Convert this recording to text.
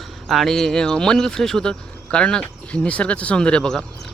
आणि मन बी फ्रेश होतं, कारण हे निसर्गाचं सौंदर्य बघा.